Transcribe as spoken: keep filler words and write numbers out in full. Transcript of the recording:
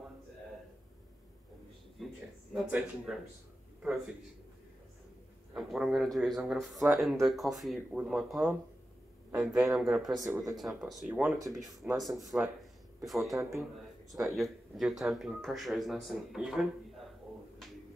Okay, that's eighteen grams. Perfect. And what I'm gonna do is I'm gonna flatten the coffee with my palm, and then I'm gonna press it with the tamper. So you want it to be nice and flat before tamping, so that your, your tamping pressure is nice and even.